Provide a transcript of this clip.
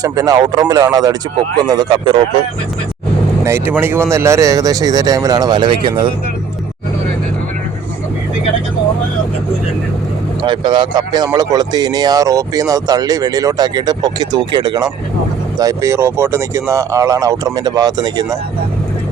പിന്നെ ഔട്ടറമ്പിലാണ് അതടിച്ച് പൊക്കുന്നത് കപ്പി rope. Night പണിക്ക് വന്ന എല്ലാവരും ഏകദേശം ഇതേ ടൈമിലാണ് വല വയ്ക്കുന്നത്. ഇപ്പോൾ ആ കപ്പി നമ്മൾ കൊളുത്തി ഇനി ആ റോപ്പിൽ നിന്ന് അത് തള്ളി വെളിയിലോട്ടാക്കിയിട്ട് പൊക്കി തൂക്കിയെടുക്കണം. ഇതാ ഇപ്പോൾ ഈ റോപ്പോട്ട് നിൽക്കുന്ന ആളാണ് ഔട്ടറമ്പിന്റെ ഭാഗത്ത് നിൽക്കുന്നത്.